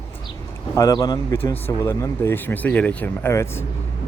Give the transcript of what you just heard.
Arabanın bütün sıvılarının değişmesi gerekir mi? Evet.